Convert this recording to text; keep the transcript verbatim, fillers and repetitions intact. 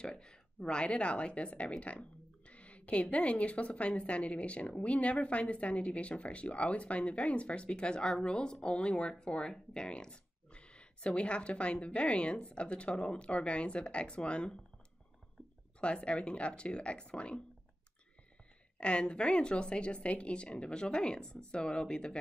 To it. Write it out like this every time. Okay, then you're supposed to find the standard deviation. We never find the standard deviation first. You always find the variance first because our rules only work for variance. So we have to find the variance of the total, or variance of x one plus everything up to x twenty. And the variance rules say just take each individual variance. So it'll be the